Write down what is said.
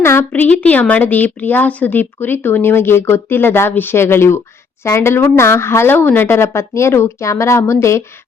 ಪ್ರೀತಿಯ ಮಡದಿ ಪ್ರಿಯಾ ಸುದೀಪ್ ಕುರಿತು ನಿಮಗೆ ಗೊತ್ತಿಲ್ಲದ ವಿಷಯಗಳಿವು. ಸ್ಯಾಂಡಲ್ವುಡ್ನ ಹಲವು ನಟರ ಪತ್ನಿಯರು ಕ್ಯಾಮೆರಾ ಮುಂದೆ.